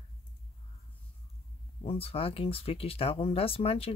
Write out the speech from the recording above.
Und zwar ging es wirklich darum, dass manche